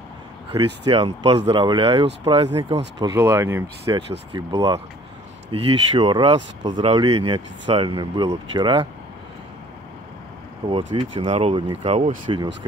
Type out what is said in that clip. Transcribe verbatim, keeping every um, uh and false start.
Христиан поздравляю с праздником, с пожеланием всяческих благ. Еще раз, поздравление официальное было вчера. Вот видите, народу никого. Сегодня воскресенье.